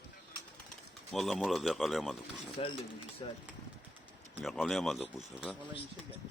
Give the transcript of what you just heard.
Vallahi Murat yakalayamadık bu sefer. Güzel dedi güzel. Yakalayamadık bu sefer. Vallahi bir şey geldi.